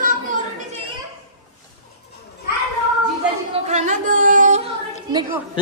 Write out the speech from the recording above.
जीजा जी को खाना दो। देखो।